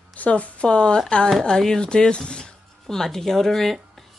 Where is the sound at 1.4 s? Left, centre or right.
Centre.